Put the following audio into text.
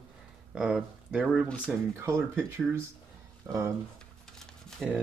They were able to send color pictures, and